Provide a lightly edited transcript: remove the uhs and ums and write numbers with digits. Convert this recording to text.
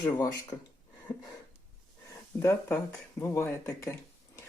Важко. Да, так, буває таке.